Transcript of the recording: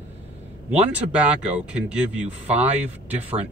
One tobacco can give you 5 different